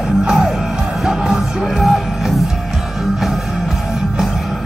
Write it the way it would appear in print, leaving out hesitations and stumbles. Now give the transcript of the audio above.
Hey, come on, Sweden!